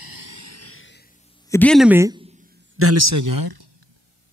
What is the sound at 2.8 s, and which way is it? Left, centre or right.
Speech, right.